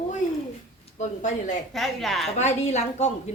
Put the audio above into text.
ยเบิ่งไปนี่แหละ ใช่อีหล่า สบายดีหลังกล้องพี่